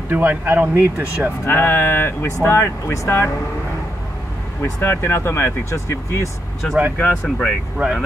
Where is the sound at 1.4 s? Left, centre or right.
Left.